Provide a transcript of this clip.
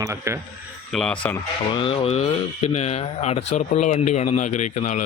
ഗ്ലാസ്സാണ്. അപ്പോൾ പിന്നെ അടച്ചുറപ്പുള്ള വണ്ടി വേണമെന്ന് ആഗ്രഹിക്കുന്ന ആളുകൾ.